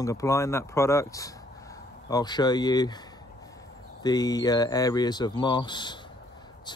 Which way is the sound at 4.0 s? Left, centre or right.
Centre.